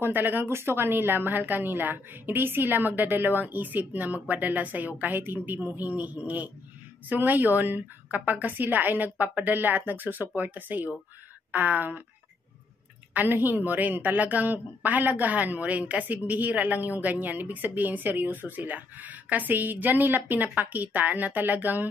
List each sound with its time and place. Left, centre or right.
0.0 s a woman's voice: right
13.1 s a woman's voice: right